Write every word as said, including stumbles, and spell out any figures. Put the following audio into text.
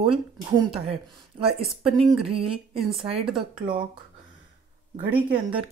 गोल घूमता है। Spinning reel inside the clock, घड़ी के अंदर।